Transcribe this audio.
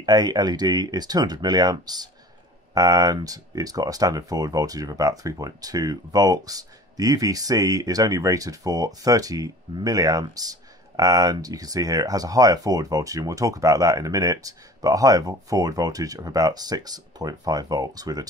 ALED is 200 milliamps, and it's got a standard forward voltage of about 3.2 volts. The UVC is only rated for 30 milliamps, and you can see here it has a higher forward voltage, and we'll talk about that in a minute, but a higher forward voltage of about 6.5 volts with a